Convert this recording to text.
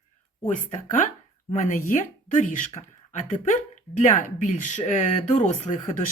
Ось така в мене є доріжка. А тепер для більш дорослих.